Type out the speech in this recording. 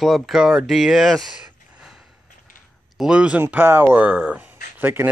Club Car DS losing power, thinking